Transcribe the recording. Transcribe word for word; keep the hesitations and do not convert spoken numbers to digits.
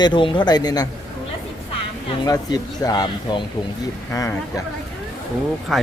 ถุงเท่าไหร่เนี่ยนะ ถุงละสิบสาม ถุงละสิบสามทองถุงยี่สิบห้าจ้ะโอ้ขาย